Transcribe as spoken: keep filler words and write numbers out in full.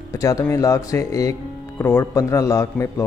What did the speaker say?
पचानवे लाख से एक करोड़ पंद्रह लाख में प्लॉट।